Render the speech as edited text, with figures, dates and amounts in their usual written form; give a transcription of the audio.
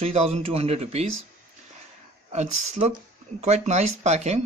3200 rupees. It's look quite nice packing.